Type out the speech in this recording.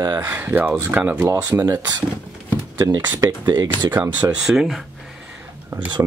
Yeah, I was kind of last minute, didn't expect the eggs to come so soon. I just want